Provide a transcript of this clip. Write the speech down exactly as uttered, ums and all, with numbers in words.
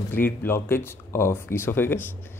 Complete blockage of esophagus.